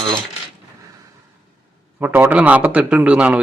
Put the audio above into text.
അപ്പോൾ ടോട്ടൽ 48 ഉണ്ട് എന്നാണ്.